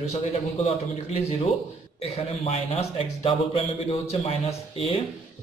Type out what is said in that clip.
সাথে এটা গুণ করলে অটোমেটিক্যালি জিরো। এখানে minus x double প্রাইমের ভ্যালু হচ্ছে মাইনাস এ।